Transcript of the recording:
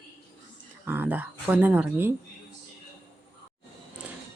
ആ അതാ പൊന്നൻ ഉറങ്ങി.